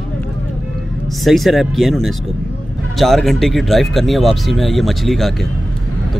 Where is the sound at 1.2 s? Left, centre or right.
Centre.